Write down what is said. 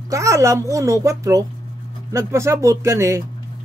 Kaalam 1:4 nagpasabot kani.